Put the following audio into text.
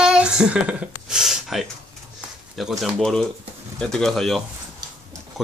す。はい。じゃあこうちゃんボールやってくださいよ。こ